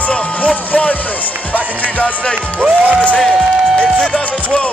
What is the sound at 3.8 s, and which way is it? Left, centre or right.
Speech, centre.